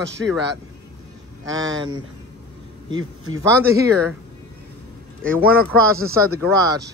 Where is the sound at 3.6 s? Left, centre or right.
Centre.